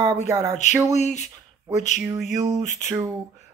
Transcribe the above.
We got our chewies, which you use to